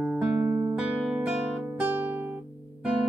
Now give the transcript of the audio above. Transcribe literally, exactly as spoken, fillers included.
(no speech)